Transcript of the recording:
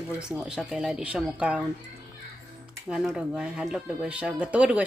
Nga siya kay di siya mukaon. Ngano daw gay hadlok daw siya. Gatuo daw.